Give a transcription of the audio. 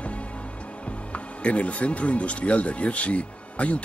En el centro industrial de Jersey hay un